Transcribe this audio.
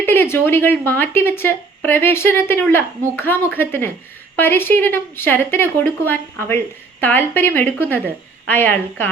വീട്ടിലെ ജോലികൾ മാറ്റിവെച്ച് പ്രവേശനത്തിനുള്ള മുഖാമുഖത്തിന് പരിശീലനം ശരത്തിന് കൊടുക്കുവാൻ അവൾ താല്പര്യമെടുക്കുന്നത് അയാൾ.